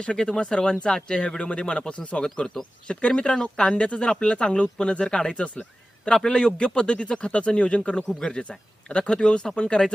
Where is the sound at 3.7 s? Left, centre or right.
Left.